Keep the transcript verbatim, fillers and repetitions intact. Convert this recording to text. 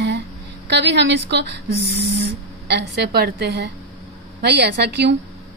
हैं, कभी हम इसको ज़ ऐसे पढ़ते हैं। भाई ऐसा क्यों?